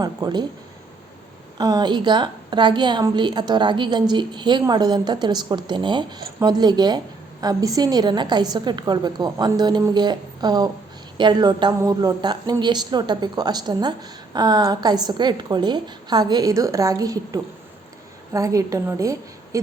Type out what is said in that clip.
ಮಾಡ್ಕೊಳ್ಳಿ. ಈಗ ರಾಗಿ ಅಂಬ್ಲಿ ಅಥವಾ ರಾಗಿ ಗಂಜಿ ಹೇಗೆ ಮಾಡೋದಂತ ತಿಳಿಸ್ಕೊಡ್ತೇನೆ. ಮೊದಲಿಗೆ ಬಿಸಿ ನೀರನ್ನು ಕಾಯಿಸೋಕೆ ಇಟ್ಕೊಳ್ಬೇಕು. ಒಂದು ನಿಮಗೆ 2 ಲೋಟ, 3 ಲೋಟ, ನಿಮ್ಗೆ ಎಷ್ಟು ಲೋಟ ಬೇಕೋ ಅಷ್ಟನ್ನು ಕಾಯಿಸೋಕೆ ಇಟ್ಕೊಳ್ಳಿ. ಹಾಗೆ ಇದು ರಾಗಿ ಹಿಟ್ಟು ನೋಡಿ.